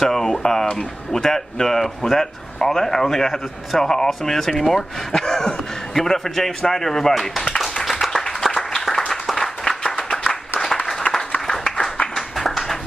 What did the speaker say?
So with that, all that, I don't think I have to tell how awesome it is anymore. Give it up for James Snyder, everybody.